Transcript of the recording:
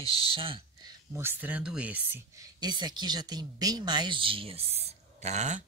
Fechar mostrando esse. Esse aqui já tem bem mais dias, tá?